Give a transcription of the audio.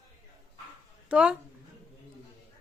તો.